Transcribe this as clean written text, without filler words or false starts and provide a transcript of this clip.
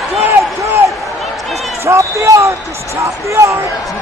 Good, good. Just chop the arm. Just chop the arm.